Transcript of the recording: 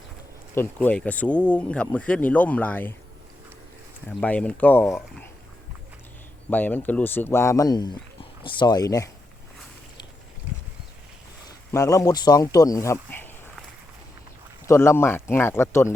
ต้นกล้วยก็สูงครับ เมื่อคืนนี้ลมหลาย ใบมันก็รู้สึกว่ามันสอยเนี่ย หมากละมุดสองต้นครับ ต้นละหมาก หมากละต้น